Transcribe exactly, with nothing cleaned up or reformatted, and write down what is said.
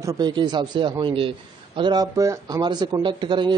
रुपए के हिसाब से होंगे। अगर आप हमारे से कॉन्टैक्ट करेंगे।